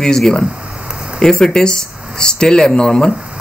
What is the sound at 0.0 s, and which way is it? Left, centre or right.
Speech, centre.